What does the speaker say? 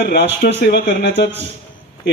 राष्ट्रसेवा करण्याचाच.